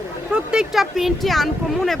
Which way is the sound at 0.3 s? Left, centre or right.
Centre.